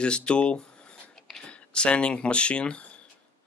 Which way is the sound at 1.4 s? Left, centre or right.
Left.